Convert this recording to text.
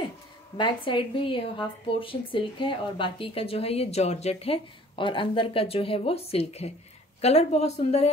Back side भी ये half portion silk है और बाकी का जो है ये जॉर्जेट है और अंदर का जो है वो सिल्क है। कलर बहुत सुंदर है।